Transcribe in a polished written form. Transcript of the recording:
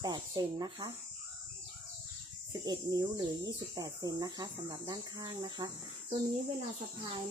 8 เซนนะคะ 11 นิ้วหรือ 28 เซนนะคะสำหรับด้านข้างนะคะ ตัวนี้เวลาสะพาย